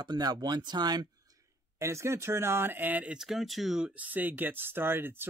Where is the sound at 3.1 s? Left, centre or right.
Centre.